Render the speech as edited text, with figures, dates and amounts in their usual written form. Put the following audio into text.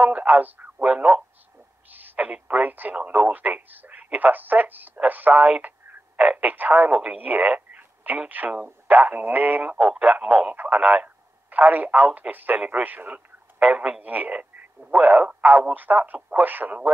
As we're not celebrating on those days, if I set aside a time of the year due to that name of that month and I carry out a celebration every year, well, I would start to question.